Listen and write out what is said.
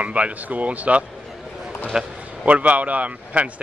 By the school and stuff? What about Penn State?